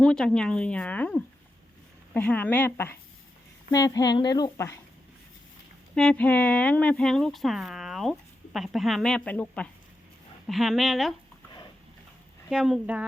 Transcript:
ฮู้จักหยังหรือยัง ไปหาแม่ไป แม่แพงได้ลูกไป แม่แพง แม่แพงลูกสาว ไป ไปหาแม่ไปลูกไป ไปหาแม่แล้ว แก้วมุกดา